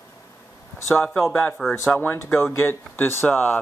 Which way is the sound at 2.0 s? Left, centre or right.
Left.